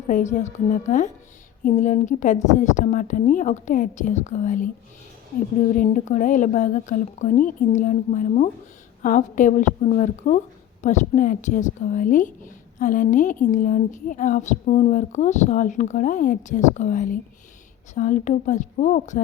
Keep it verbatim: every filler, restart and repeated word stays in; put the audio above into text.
Fry చేసుకున్నాక ఇందులోనికి పెద్ద size టమాటాని ఒకటి యాడ్ చేసుకోవాలి. ఇప్పుడు రెండు కూడా ఇలా బాగా కలుపుకొని ఇందులోనికి మనము half table spoon వరకు పసుపుని యాడ్ చేసుకోవాలి. అలానే ఇందులోనికి హాఫ్ స్పూన్ వరకు సాల్ట్ని కూడా యాడ్ చేసుకోవాలి. సాల్ట్, పసుపు ఒకసారి.